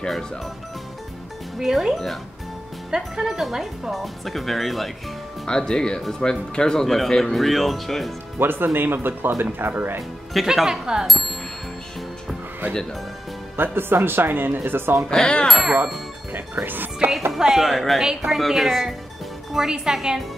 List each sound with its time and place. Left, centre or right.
1.6 s speech: centre
3.2 s speech: centre
5.5 s speech: centre
8.4 s speech: right
10.3 s speech: centre
11.1 s music: centre
13.6 s speech: right
15.0 s speech: centre
15.4 s speech: centre
16.6 s speech: right
17.4 s speech: centre
17.6 s speech: centre